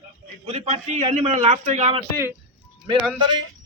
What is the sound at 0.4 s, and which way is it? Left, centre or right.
A man's voice, right.